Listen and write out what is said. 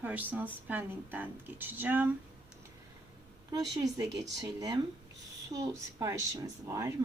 Personal Spending'den geçeceğim. Groceries'e geçelim. Su siparişimiz var.